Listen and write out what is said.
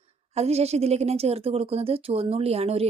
അതിനുശേഷം ഇതിലേക്ക് ഞാൻ ചേർത്ത് കൊടുക്കുന്നത് ചുവന്നുള്ളിയാണ്. ഒരു